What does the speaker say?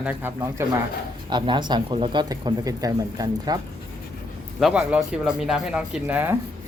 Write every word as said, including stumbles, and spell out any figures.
นะครับ น้องจะมาอาบน้ำสางขนแล้วก็ตัดขนด้วยกรรไกรเหมือนกันครับ ระหว่างรอคิวเรามีน้ำให้น้องกินนะ